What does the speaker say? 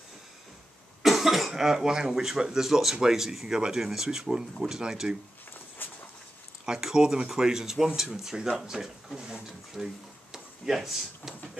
Well, hang on, which way? There's lots of ways that you can go about doing this. Which one, what did I do? I called them equations 1, 2 and 3. That was it. I called them 1, 2 and 3. Yes.